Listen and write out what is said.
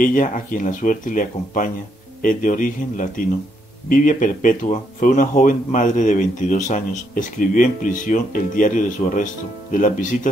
Ella, a quien la suerte le acompaña, es de origen latino. Vibia Perpetua fue una joven madre de 22 años. Escribió en prisión el diario de su arresto, de las visitas